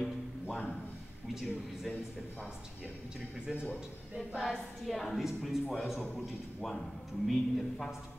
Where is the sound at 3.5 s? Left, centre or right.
Centre.